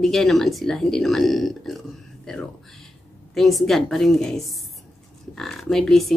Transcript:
Bigay naman sila, hindi naman ano, pero thanks God pa rin, guys. May blessing.